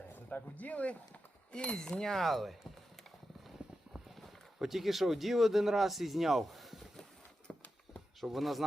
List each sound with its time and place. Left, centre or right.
0.1 s speech: left; by 2.6 s centre
3.6 s clip-clop: centre
4.2 s speech: centre
8.2 s speech: centre